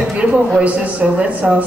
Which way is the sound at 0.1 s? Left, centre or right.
Right.